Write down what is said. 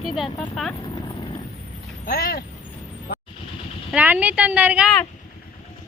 కిధర్ పాపా? రాండి తొందరగా.